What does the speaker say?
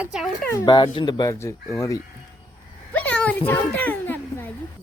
ബാഡ്ജുണ്ട്, badge മതി.